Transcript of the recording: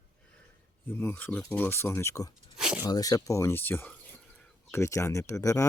Йому, щоб було сонечко, але ще повністю укриття не прибираю.